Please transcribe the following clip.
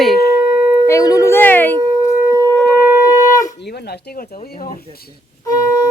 এই উলুলু দে। লিভার নষ্টই করেছে ওই।